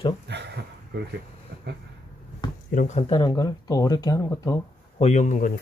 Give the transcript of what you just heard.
그렇게. 이런 간단한 걸 또 어렵게 하는 것도 어이없는 거니까.